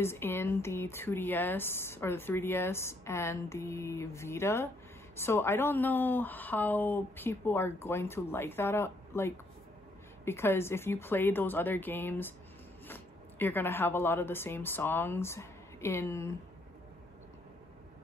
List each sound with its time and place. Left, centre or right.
0.0 s speech: centre